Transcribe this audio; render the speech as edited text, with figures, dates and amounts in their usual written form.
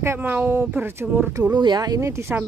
Kayak mau berjemur dulu ya. Ini di samping.